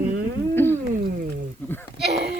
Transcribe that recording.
ม